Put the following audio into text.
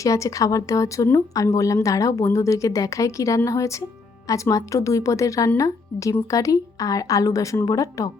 সে আছে খাবার দেওয়ার জন্য। আমি বললাম দাঁড়াও বন্ধুদেরকে দেখায় কি রান্না হয়েছে। আজ মাত্র 2 পদের রান্না, ডিম কারি আর আলু বেসন বড়ার টক।